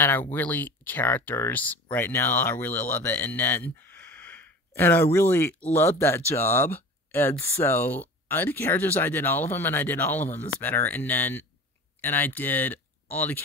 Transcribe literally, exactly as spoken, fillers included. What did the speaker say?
And I really characters right now, I really love it. And then, and I really love that job. And so I did characters, I did all of them, and I did all of them is better. And then, and I did all the